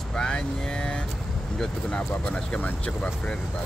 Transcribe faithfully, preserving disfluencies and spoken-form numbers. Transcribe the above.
Espagne ndio tuko na hapa hapa, nashika mancheko ba frère ba.